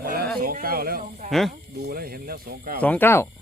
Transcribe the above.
มาแล้ว29แล้ว ฮะ ดูแล้วเห็นแล้ว29 29